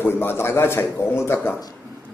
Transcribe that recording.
陪埋大家一齊講都得㗎。